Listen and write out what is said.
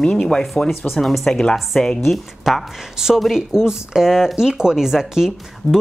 Mini iPhone, se você não me segue lá, segue, tá? Sobre os ícones aqui do